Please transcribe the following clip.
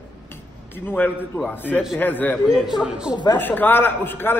Que não era titular, 7 reservas. Isso. Os caras.